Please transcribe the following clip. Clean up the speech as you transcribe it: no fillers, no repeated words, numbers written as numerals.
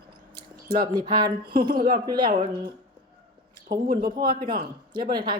รอบนี้ผ่าน รอบที่แล้วผงวุ้นบ่พอพี่น้องเดี๋ยวบ่ได้ถ่าย